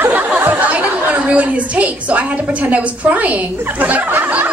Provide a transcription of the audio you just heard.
But I didn't want to ruin his take, so I had to pretend I was crying. Like that he